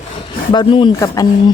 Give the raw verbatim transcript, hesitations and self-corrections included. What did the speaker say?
บ่าวนูนกับอัน